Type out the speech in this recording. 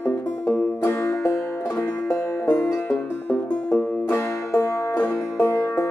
(no speech)